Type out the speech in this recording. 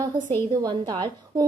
செய்து வந்தால்.